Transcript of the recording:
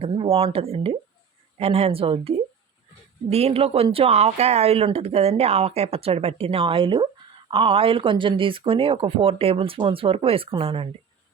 బాగుంటుందండి, ఎన్హాన్స్ అవుద్ది. దీంట్లో కొంచెం ఆవకాయ ఆయిల్ ఉంటుంది కదండి, ఆవకాయ పచ్చడి పట్టిన ఆయిల్, ఆ ఆయిల్ కొంచెం తీసుకుని ఒక 4 టేబుల్ స్పూన్స్ వరకు వేసుకున్నానండి.